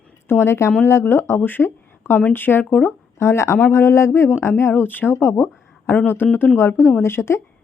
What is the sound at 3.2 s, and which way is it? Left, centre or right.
Speech, left.